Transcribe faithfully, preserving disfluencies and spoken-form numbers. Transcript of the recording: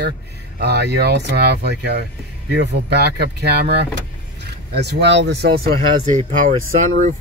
Uh, you also have like a beautiful backup camera as well. This also has a power sunroof.